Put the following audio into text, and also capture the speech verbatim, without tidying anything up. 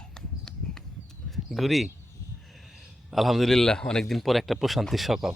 ঘুরি। আলহামদুলিল্লাহ, অনেকদিন পর একটা প্রশান্তির সকাল।